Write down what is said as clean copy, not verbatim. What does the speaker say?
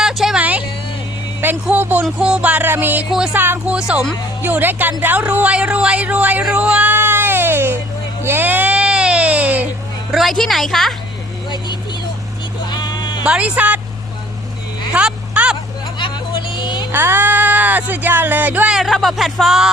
กใช่ไหม เป็นคู่บุญคู่บารมีคู่สร้างคู่สมอยู่ด้วยกันแล้วรวยรวยรวยรวย เย้ รวยที่ไหนคะ รวยที่ T2R บริษัท Top Up Top Up ภูริ สุดยอดเลยด้วยระบบแพลตฟอร์ม